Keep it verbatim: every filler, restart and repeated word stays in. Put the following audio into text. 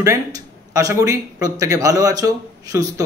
Student, আশা করি প্রত্যেকে ভালো আছো, সুস্থ।